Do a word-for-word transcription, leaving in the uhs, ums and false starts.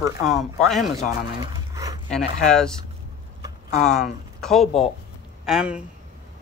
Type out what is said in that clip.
Um, or Amazon, I mean, and it has um, Cobalt M.